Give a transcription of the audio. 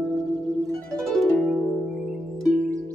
(no speech)